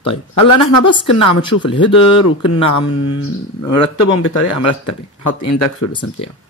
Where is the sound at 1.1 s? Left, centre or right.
Left.